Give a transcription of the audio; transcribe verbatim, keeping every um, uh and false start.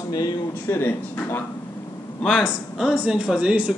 Meio diferente, tá? Mas antes de a gente fazer isso, eu